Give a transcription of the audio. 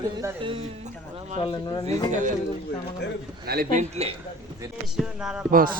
চলেন, ওরা নিজে। নালে বেন্টলে। বস।